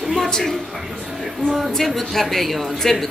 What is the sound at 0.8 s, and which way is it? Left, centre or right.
Speech, centre.